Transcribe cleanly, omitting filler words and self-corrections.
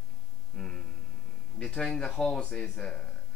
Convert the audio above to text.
Between the holes is